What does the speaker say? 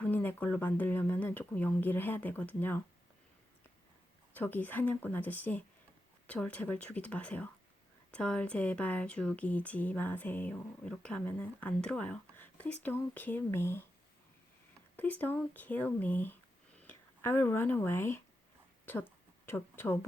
본인의 걸로 만들려면은 조금 연기를 해야 되거든요. 저기 사냥꾼 아저씨, 절 제발 죽이지 마세요. 절 제발 죽이지 마세요. 이렇게 하면은 안 들어와요. Please don't kill me. Please don't kill me. I will run away. 저.